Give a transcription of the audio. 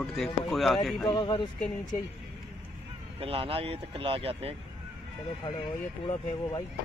देखो कोई आके दीपक का घर उसके नीचे ही। चल आना, ये चक्कर लगा के आते हैं। चलो खड़े हो, ये कूड़ा फेंको भाई।